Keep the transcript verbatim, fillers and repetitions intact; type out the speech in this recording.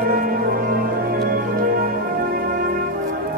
(no speech)